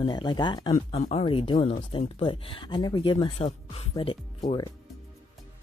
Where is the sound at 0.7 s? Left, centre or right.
Left.